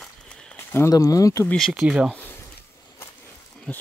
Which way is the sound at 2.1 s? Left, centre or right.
Left.